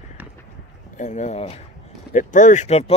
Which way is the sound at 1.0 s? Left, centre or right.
Left.